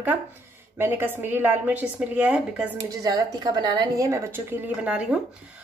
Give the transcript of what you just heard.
का। मैंने कश्मीरी लाल मिर्च इसमें लिया है because मुझे ज़्यादा तीखा बनाना नहीं है, मैं बच्चों के लिए बना रही हूँ।